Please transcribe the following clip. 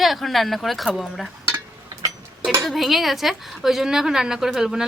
এখন রান্না করে খাবো আমরা। এটা তো ভেঙে গেছে, ওই জন্য এখন রান্না করে ফেলবো না।